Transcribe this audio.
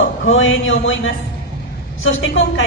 光栄に思います。そして今回。